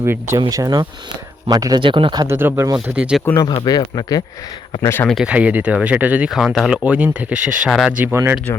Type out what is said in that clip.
বীর্য মিশানো মাটিটা যে কোনো খাদ্যদ্রব্যের মধ্য দিয়ে যে কোনোভাবে আপনাকে আপনার স্বামীকে খাইয়ে দিতে হবে। সেটা যদি খাওয়ান তাহলে ওই দিন থেকে সে সারা জীবনের জন্য।